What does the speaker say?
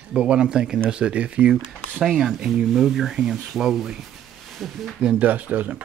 But what I'm thinking is that if you sand and you move your hand slowly, then dust doesn't.